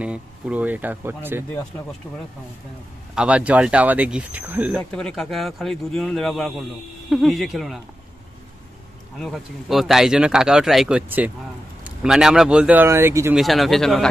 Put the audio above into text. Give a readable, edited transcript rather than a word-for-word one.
পুরো এটা করছে। আসলে কষ্ট করে। আবার জলটা আমাদের গিফট করলো। দেখতে পারে কাকা খালি দুজন লেখাপড়া করলো, নিজে খেলো না, আমিও খাচ্ছি কিন্তু। ও তাই জন্য কাকাও ট্রাই করছে। মানে আমরা বলতে পারবো না যে কিছু মেশানো ফেশানো।